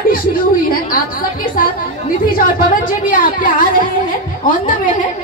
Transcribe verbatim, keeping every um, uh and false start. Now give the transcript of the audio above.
शुरू हुई है। आप सबके साथ निधि और पवन जी भी आपके आ रहे हैं, on the way है।